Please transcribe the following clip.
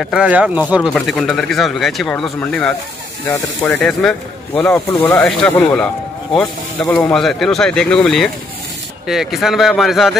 18,900 रुपये प्रति क्विंटल दर के हिसाब से बिकाई छिपावड़ा दोस्तों मंडी में आज। ज़्यादातर क्वालिटी इसमें गोला और फुल गोला, एक्स्ट्रा फुल गोला और डबल ओमास है, तीनों साइज देखने को मिली है। ये किसान भाई हमारे साथ।